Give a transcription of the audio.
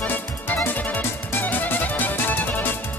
(no speech)